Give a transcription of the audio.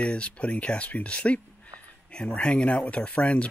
Is putting Kaspian to sleep, and we're hanging out with our friends